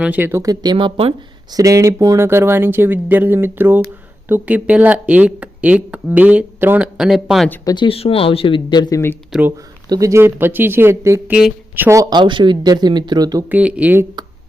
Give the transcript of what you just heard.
છે. તો કે તેમાં પણ શ્રેણી પૂર્ણ કરવાની છે, વિદ્યાર્થી મિત્રો. તો કે પહેલાં 1, 1, 2, 3 અને 5, પછી શું આવશે, વિદ્યાર્થી મિત્રો? તો કે જે પછી છે તે કે 6 આવશે, વિદ્યાર્થી મિત્રો. તો કે 1.